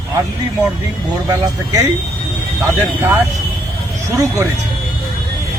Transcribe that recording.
Early morning ভোরবেলা থেকেই তাদের কাজ শুরু করেছে।